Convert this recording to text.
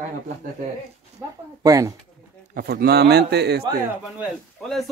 Bueno, afortunadamente,